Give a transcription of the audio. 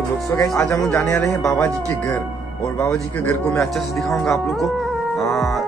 So guys आज हम लोग जाने वाले हैं बाबा जी के घर और बाबा जी के घर को मैं अच्छे से दिखाऊंगा आप लोग को।